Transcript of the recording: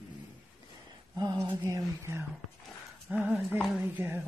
Oh, there we go. Oh, there we go.